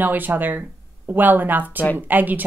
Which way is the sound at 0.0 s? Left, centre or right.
Right.